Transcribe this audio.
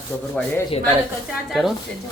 તો કરવા જઈએ છીએ. તારે મારે તો ચા કરો? ચાલુ છે.